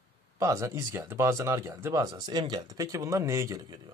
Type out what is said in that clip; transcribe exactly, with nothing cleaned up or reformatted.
Bazen is geldi, bazen are geldi, bazense am geldi. Peki bunlar neye geri geliyor?